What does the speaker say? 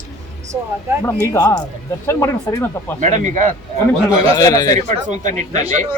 So ಹಾಗಾಗಿ madam, ಈಗ ದರ್ಶನ್ ಮಾಡಿರೋ ಸರಿನಾ ತಪ್ಪ? ಮೇಡಮ್, ಈಗ ಒಂದ್ ನಿಮಿಷ. ಒಂದು ವ್ಯವಸ್ಥೆನ ಸರಿಪಡಿಸುವಂತ ನಿಟ್ಟಿನಲ್ಲಿ.